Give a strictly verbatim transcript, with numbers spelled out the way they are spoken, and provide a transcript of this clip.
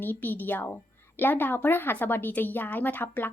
นี้ปีเดียว แล้วดาวพฤหัสบดีจะย้ายมาทับลัค